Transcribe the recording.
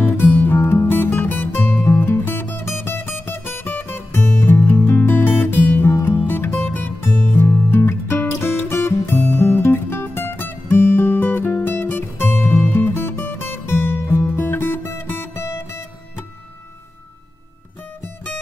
(no speech)